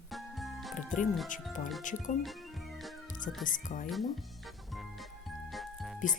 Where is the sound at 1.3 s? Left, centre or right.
Left.